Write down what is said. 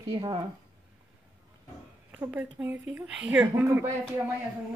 فيها كوباية مية فيها. كوباية فيها مية عشان.